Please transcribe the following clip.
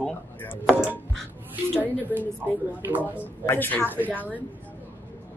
Starting to bring this big water bottle. This is half a gallon.